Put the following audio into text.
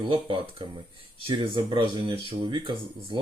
Лопатками через зображення чоловіка з.